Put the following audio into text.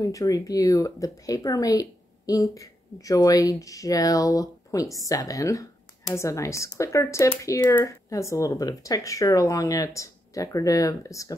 Going to review the Papermate InkJoy Gel 0.7. Has a nice clicker tip here. Has a little bit of texture along it. Decorative. It's got